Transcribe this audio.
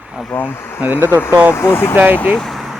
അപ്പം അതിന്റെ തൊട്ട് ഓപ്പോസിറ്റായിട്ട്